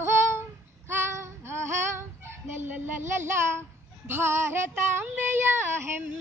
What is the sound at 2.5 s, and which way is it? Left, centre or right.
Speech, right.